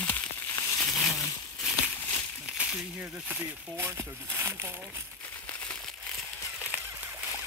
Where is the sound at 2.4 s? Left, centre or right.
Centre.